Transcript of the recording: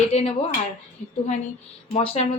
বেটে নেবো। আর একটুখানি মশলার মধ্যে।